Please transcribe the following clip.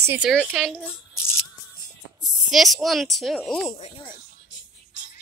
See through it, kind of. This one too. Oh my god.